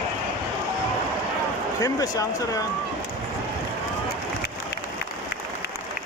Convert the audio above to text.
Kæmpe chance der.